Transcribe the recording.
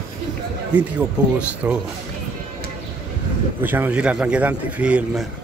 Mitico posto dove ci hanno girato anche tanti film.